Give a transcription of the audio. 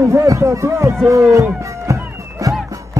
Un fuerte aplauso.